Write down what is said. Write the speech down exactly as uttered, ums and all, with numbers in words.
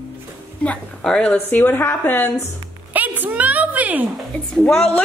No. All right, let's see what happens. It's moving! It's moving. Wow, look.